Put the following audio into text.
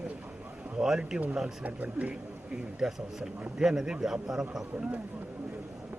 Quality ఉండాల్సినటువంటి ఈ విద్యా సంస్థలు, విద్య అనేది వ్యాపారం కాకూడదు.